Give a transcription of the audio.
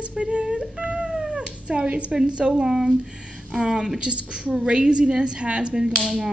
We did. Sorry, it's been so long. Just craziness has been going on.